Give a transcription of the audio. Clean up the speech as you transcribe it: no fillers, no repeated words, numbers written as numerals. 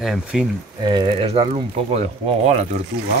En fin, es darle un poco de juego a la tortuga.